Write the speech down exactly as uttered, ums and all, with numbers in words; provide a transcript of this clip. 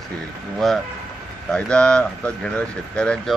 असेल किंवा कायदा हातात घेणाऱ्या शेतकऱ्यांच्या.